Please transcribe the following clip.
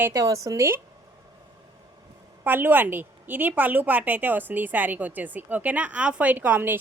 అయితే వస్తుంది. పళ్ళు అండి, ఇది పళ్ళు పార్ట్ అయితే వస్తుంది ఈ శారీకి వచ్చేసి. ఓకేనా? Off white combination.